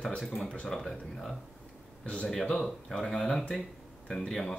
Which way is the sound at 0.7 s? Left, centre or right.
Centre.